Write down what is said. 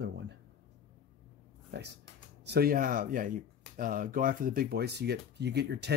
One. Nice. So yeah, you go after the big boys. So you get your 10.